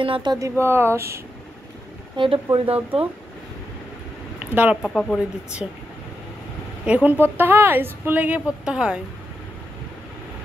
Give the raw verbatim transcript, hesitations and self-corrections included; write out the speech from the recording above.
স্বাধীনতা দিবস। এটা পরে দাও তো। দাঁড়াও, পাপা পরে দিচ্ছে। এখন পড়তে হয়, স্কুলে গিয়ে পড়তে হয়।